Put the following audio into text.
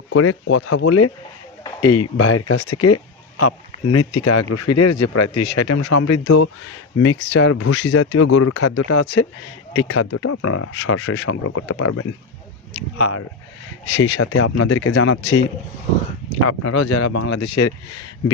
করে কথা বলে এই ভাইয়ের কাছ থেকে মৃত্তিকা আগ্রোফিডের যে প্রায় 30 আইটেম সমৃদ্ধ মিক্সচার ভুসি জাতীয় গরুর খাদ্যটা আছে, এই খাদ্যটা আপনারা সরাসরি সংগ্রহ করতে পারবেন। আর সেই সাথে আপনাদেরকে জানাচ্ছি, আপনারাও যারা বাংলাদেশের